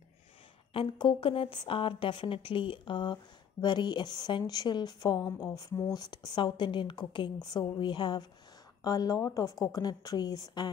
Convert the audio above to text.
And coconuts are definitely a very essential form of most South Indian cooking. So we have a lot of coconut trees.